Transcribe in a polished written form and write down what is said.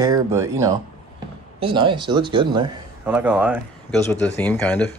Hair, but you know, it's nice. It looks good in there. I'm not gonna lie. It goes with the theme, kind of.